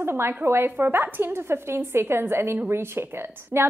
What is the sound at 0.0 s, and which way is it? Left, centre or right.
A woman's voice, right.